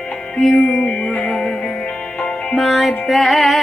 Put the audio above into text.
You were my best.